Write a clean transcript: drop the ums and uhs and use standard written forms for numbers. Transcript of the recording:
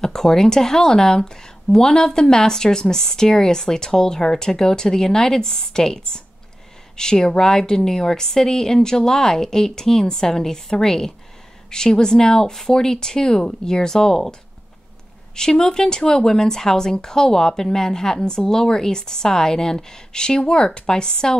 According to Helena, one of the masters mysteriously told her to go to the United States. She arrived in New York City in July 1873. She was now 42 years old. She moved into a women's housing co-op in Manhattan's Lower East Side, and she worked by sewing.